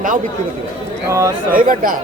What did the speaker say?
নাও বিক্রি হতে পারে। আচ্ছা। এইবারটা।